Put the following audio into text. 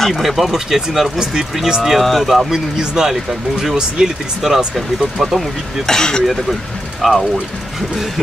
И моей бабушке один арбуз и принесли оттуда, а мы, ну, не знали, как бы, уже его съели 300 раз, как бы, и только потом увидели эту хуйню, я такой: а, ой.